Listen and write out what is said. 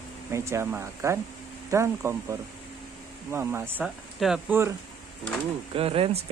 Meja makan dan kompor memasak dapur. Keren sekali.